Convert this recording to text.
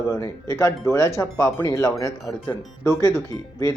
गळणे, एका डोळ्याच्या पापणी लावण्यात अडचण, डोकेदुखी, वेदना.